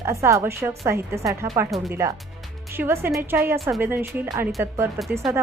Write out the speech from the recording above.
असा आवश्यक साहित्यसाठा पाठवून दिला. शिवसेनेच्या या संवेदनशील आणि तत्पर प्रतिसादा.